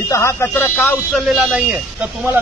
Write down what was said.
इथं हा कचरा का उचललेला नाहीये? तर तुम्हाला.